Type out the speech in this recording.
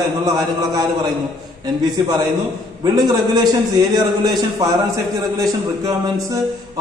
എന്നുള്ള കാര്യങ്ങളൊക്കെ ആര് പറയുന്നു? NBC പറയുന്നു. Building regulations, area regulation, fire and safety regulation requirements.